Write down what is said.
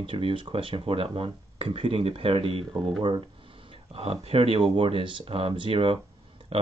Interviews question for that one. Computing the parity of a word. Parity of a word is 0.